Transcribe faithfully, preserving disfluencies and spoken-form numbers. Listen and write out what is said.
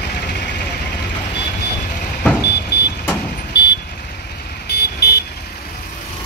(no speech)